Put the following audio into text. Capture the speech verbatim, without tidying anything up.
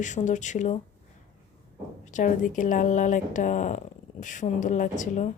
সুন্দর ছিল, চারিদিকে লাল লাল একটা সুন্দর লাগছিল।